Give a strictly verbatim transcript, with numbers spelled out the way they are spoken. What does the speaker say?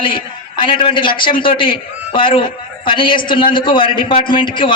అనేటువంటి లక్ష్యంతో వారు పనిచేస్తున్నందుకు వారి డిపార్ట్మెంట్కి.